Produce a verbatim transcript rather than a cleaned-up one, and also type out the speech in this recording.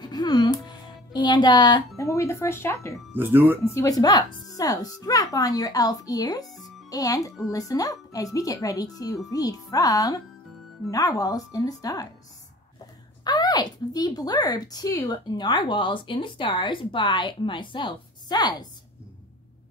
And uh, then we'll read the first chapter. Let's do it. And see what it's about. So strap on your elf ears and listen up as we get ready to read from Narwhals in the Stars. All right, the blurb to Narwhals in the Stars by myself says,